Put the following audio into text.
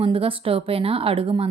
ముందుగా స్టవ్ పైన అడుగు.